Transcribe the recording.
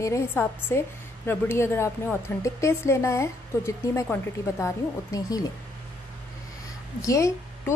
मेरे हिसाब से रबड़ी अगर आपने ऑथेंटिक टेस्ट लेना है तो जितनी मैं क्वांटिटी बता रही हूँ उतनी ही लें। ये 2